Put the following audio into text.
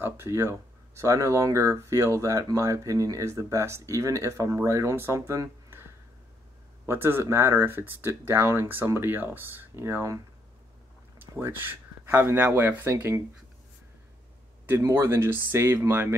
Up to you. So I no longer feel that my opinion is the best, even if I'm right on something. What does it matter if it's downing somebody else, you know? Which, having that way of thinking did more than just save my